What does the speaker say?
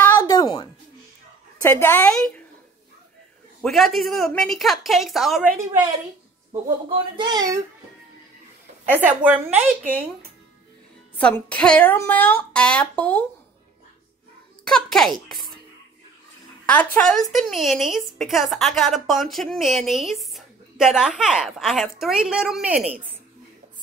Y'all doing? Today, we got these little mini cupcakes already ready. But what we're going to do is that we're making some caramel apple cupcakes. I chose the minis because I got a bunch of minis that I have. I have three little minis.